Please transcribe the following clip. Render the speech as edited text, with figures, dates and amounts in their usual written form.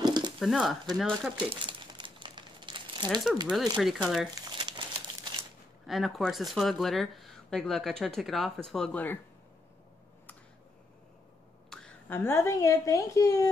Vanilla cupcakes. That is a really pretty color. And of course, it's full of glitter. Like, look, I tried to take it off. It's full of glitter. I'm loving it. Thank you.